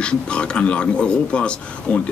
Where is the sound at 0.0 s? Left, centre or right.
Centre.